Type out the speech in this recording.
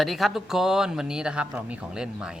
วัสดีครับทุกคนวันนี้นะครับเรามีของเล่นใหม่